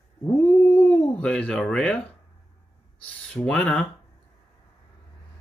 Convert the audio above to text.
Ooh, here's a rare Swanna.